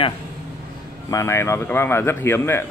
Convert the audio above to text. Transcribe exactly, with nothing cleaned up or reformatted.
Màng này nói với các bác là rất hiếm đấy.